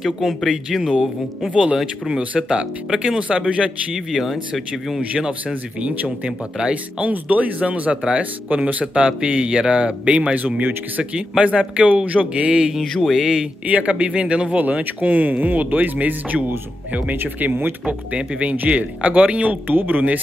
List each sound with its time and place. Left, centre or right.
0.0 s speech: centre
1.5 s speech: right
3.2 s speech: right
3.9 s speech: centre
6.2 s speech: right
9.0 s speech: right
11.1 s speech: right
13.0 s speech: centre
13.7 s speech: right
14.6 s speech: right
17.4 s speech: right
17.8 s speech: right